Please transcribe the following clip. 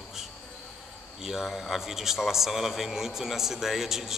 E a videoinstalação ela vem muito nessa ideia de